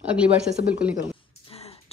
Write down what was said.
अगली बार से ऐसा बिल्कुल नहीं करूँगी।